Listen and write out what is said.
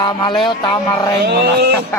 ามมาแล้ว ตามมาแรง